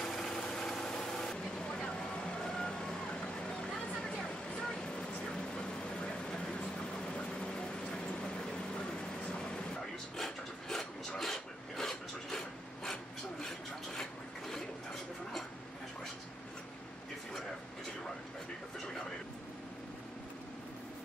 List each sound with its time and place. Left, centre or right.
0.0 s vehicle: centre
7.2 s a sound: left
10.1 s filing: centre